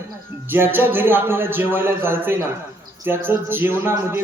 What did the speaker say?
ज्याच्या घरी आपल्याला जेवायला जायचंय ना, त्याचं जेवणामध्ये.